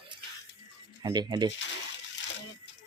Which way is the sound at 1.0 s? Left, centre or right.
Centre.